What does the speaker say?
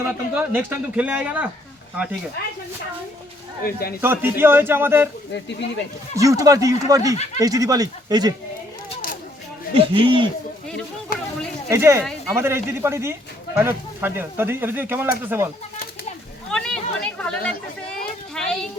तुमको next time तुम खेलने आएगा ना? हाँ, ठीक है। তো তৃতীয় হয়েছে আমাদের ইউটিউবার দি, এইচডি দীপালি। এই যে ইহি। এই যে আমাদের এইচডি দীপালি দি পাইলো থার্ড। তো দি, এবার কেমন লাগতেছে বল? অনেক অনেক ভালো লাগতেছে। Thank.